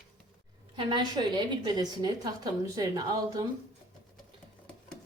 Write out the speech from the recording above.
Hemen şöyle bir bezesini tahtamın üzerine aldım.